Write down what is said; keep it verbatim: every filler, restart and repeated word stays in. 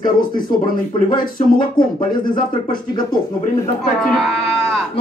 Коростой собранной, поливает все молоком. Полезный завтрак почти готов, но время достать телефон.